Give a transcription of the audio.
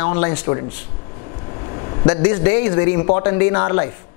Online students, that this day is very important day in our life.